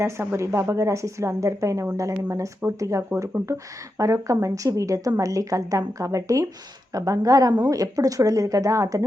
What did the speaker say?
సబురి బాబాగారి ఆశీస్సులు అందరిపైన ఉండాలని మనస్ఫూర్తిగా కోరుకుంటూ మరొక మంచి వీడియోతో మళ్ళీ కలుద్దాం. కాబట్టి బంగారము ఎప్పుడు చూడలేదు కదా అతను.